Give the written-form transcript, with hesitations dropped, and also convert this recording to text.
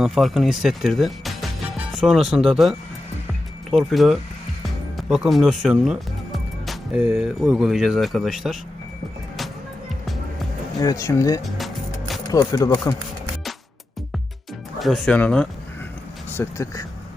Farkını hissettirdi. Sonrasında da torpido bakım losyonunu uygulayacağız arkadaşlar. Evet, şimdi torpido bakım losyonunu sıktık.